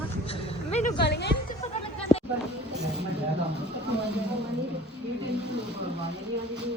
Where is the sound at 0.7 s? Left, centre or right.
Centre.